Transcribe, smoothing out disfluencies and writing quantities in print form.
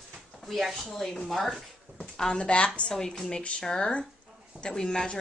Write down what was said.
We actually mark on the back so you can make sure that we measure.